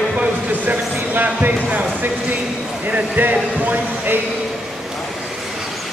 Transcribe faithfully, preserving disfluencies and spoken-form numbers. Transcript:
Close to seventeen lap pace now, sixteen in a dead point eight.